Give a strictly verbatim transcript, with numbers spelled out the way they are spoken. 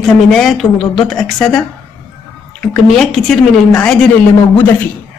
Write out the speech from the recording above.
فيتامينات ومضادات أكسدة وكميات كتير من المعادن اللي موجودة فيه.